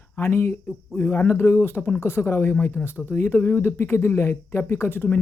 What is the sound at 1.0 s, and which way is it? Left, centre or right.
Speech, left.